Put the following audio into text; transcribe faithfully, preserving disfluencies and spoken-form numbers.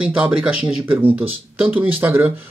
Tentar abrir caixinhas de perguntas tanto no Instagram.